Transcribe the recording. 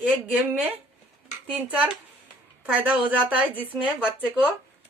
एक गेम में 3-4 फायदा हो जाता है, जिसमें बच्चे को।